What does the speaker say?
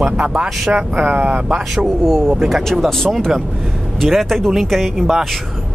Abaixa o aplicativo da Sontra, direto aí do link aí embaixo.